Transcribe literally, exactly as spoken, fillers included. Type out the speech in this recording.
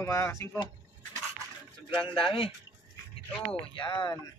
Mga kasingko. Sobrang dami. Ito, yan.